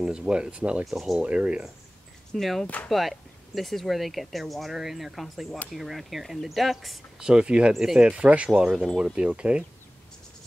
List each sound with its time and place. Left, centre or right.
0.0 s speech: centre
0.8 s speech: centre
1.2 s speech: centre
2.3 s speech: centre
2.6 s speech: left
2.9 s speech: centre
7.2 s speech: centre
8.2 s speech: right
8.6 s speech: centre
9.0 s speech: centre